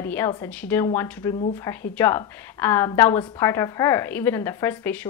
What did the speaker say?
Else, and she didn't want to remove her hijab. That was part of her. Even in the first place, she